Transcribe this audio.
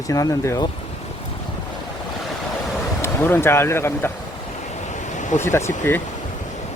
지났는데요. 물은 잘 내려갑니다. 보시다시피.